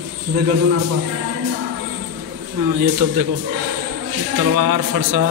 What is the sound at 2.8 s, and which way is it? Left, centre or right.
Speech, right.